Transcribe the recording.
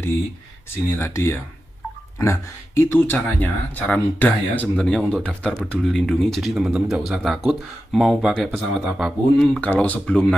Di sini tadi ya. Nah, itu caranya, cara mudah ya sebenarnya untuk daftar PeduliLindungi. Jadi teman-teman tidak usah takut mau pakai pesawat apapun, kalau sebelum